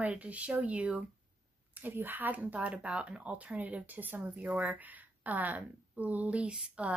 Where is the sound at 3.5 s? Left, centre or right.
Right.